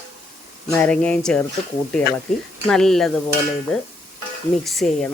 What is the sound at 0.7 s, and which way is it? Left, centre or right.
Speech, centre.